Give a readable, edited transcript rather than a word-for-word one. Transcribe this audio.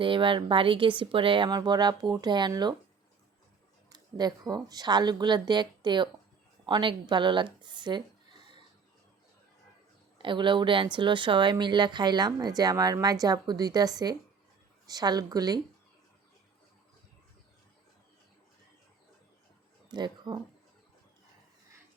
এবার বাড়ি গেছি পরে আমার বড় আপু উঠায় আনলো। দেখো শালগুলো দেখতে অনেক ভালো লাগতেছে। এগুলো উড়ে আনছিল, সবাই মিল্লা খাইলাম। এই যে আমার মাঝে আপু দুইটাছে শালুকগুলি, দেখো।